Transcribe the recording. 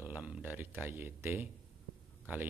Dari KYT. Kali